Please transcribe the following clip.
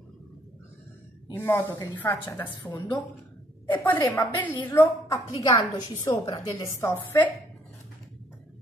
In modo che gli faccia da sfondo, e potremo abbellirlo applicandoci sopra delle stoffe.